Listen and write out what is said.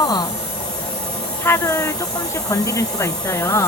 살을 조금씩 건드릴 수가 있어요.